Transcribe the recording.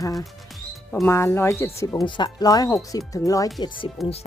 ประมาณ 170 องศา 160 ถึง 170 องศา